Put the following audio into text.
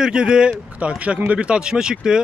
47. Takımda bir tartışma çıktı.